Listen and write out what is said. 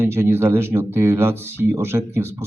Sędzia niezależnie od tej relacji orzeknie w sposób